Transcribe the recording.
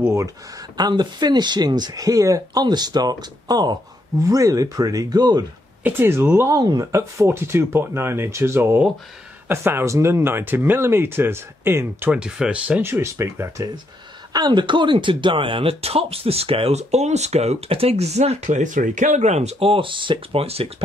Wood, and the finishings here on the stocks are really pretty good. It is long at 42.9 inches or 1,090 millimeters in 21st century speak, that is. And according to Diana, tops the scales unscoped at exactly 3 kilograms or 6.6